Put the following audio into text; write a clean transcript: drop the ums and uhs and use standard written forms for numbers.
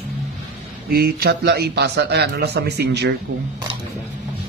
I-chat lang, ipasa, ay ano lang sa messenger ko.